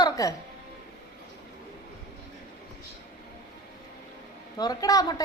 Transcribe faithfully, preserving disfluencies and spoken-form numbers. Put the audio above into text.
തുറക്ക്, തുറക്കടാ മുട്ട.